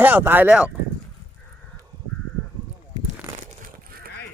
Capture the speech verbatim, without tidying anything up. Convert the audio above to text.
แล้วตายแล้ว